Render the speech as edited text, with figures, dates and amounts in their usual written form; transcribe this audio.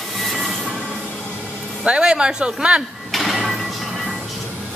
Lightweight, Marshall, come on.